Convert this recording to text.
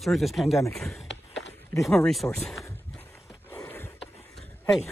Through this pandemic. You become a resource. Hey,